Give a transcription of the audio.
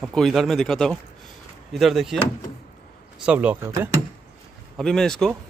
आपको इधर मैं दिखाता हूँ, इधर देखिए सब लॉक है। ओके, अभी मैं इसको